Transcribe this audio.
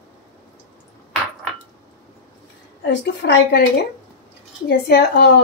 अब इसको फ्राई करेंगे। जैसे।